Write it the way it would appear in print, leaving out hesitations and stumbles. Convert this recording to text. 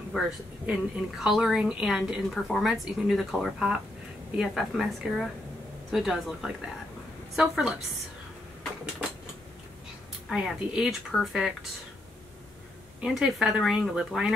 Where in coloring and in performance, you can do the ColourPop BFF mascara. So it does look like that. So for lips, I have the Age Perfect Anti-Feathering Lip Liner.